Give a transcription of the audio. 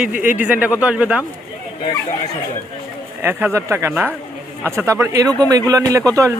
এই ডিজাইনটা কত আসবে দাম? 1000 টাকা না? আচ্ছা, তারপর এরকম এগুলো নিলে কত আসবে?